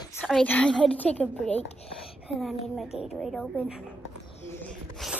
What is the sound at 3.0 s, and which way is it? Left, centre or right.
Speech, centre.